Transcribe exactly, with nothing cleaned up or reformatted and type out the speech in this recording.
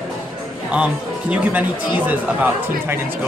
Um, can you give any teases about Teen Titans Go?